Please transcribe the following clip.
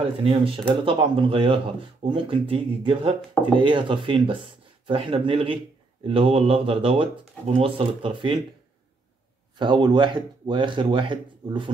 ان هي مش شغالة طبعا بنغيرها، وممكن تيجي تجيبها تلاقيها طرفين بس، فإحنا بنلغي اللي هو الأخضر دوت، بنوصل الطرفين في أول واحد واخر واحد اللي في.